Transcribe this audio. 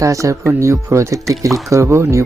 আসার পর নিউ প্রজেক্টে ক্লিক করব। নিউ।